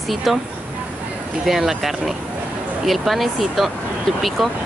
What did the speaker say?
Y vean la carne. Y el panecito típico.